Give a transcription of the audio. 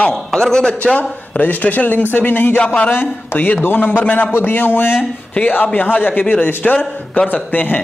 अगर कोई बच्चा रजिस्ट्रेशन लिंक से भी नहीं जा पा रहे हैं तो ये दो नंबर मैंने आपको दिए हुए हैं, ठीक है, आप यहां जाके भी रजिस्टर कर सकते हैं।